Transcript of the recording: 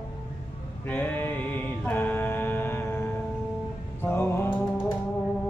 Rê la son.